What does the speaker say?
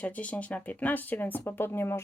10 na 15, więc swobodnie można.